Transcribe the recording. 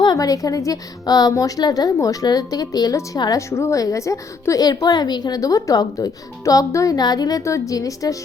আমার এখানে যে মশলাটার থেকে তেলও ছাড়া শুরু হয়ে গেছে। তো এরপর আমি এখানে দেবো টক দই। টক দই না দিলে তো জিনিসটার